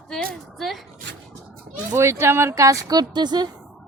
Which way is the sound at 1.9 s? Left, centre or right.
Right.